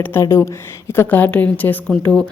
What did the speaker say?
పెడతాడు. ఇక car driving చేసుకుంటూ.